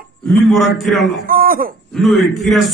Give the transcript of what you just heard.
Min bɔra kira la, n'o ye kira.